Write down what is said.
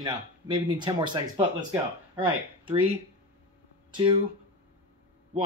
You know, maybe need 10 more seconds, but let's go. All right, 3, 2, 1.